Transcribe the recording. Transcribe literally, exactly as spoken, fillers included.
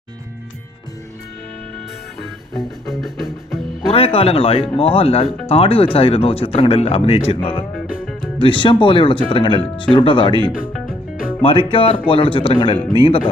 കുറേ കാലങ്ങളായി മോഹൻലാൽ താടി വെച്ചായിരുന്നു ചിത്രങ്ങളിൽ അഭിനയിച്ചിരുന്നത്. ദൃശ്യം പോലെയുള്ള ചിത്രങ്ങളിൽ ചുരുണ്ട താടിയും മരക്കാർ പോലെയുള്ള ചിത്രങ്ങളിൽ നീണ്ട.